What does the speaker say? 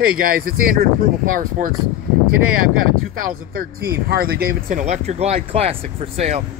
Hey guys, it's Andrew at Approval Power Sports. Today I've got a 2013 Harley-Davidson Electra Glide Classic for sale.